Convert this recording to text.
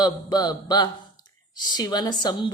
ಅಬ್ಬ ಅಬ್ಬ, ಶಿವನ.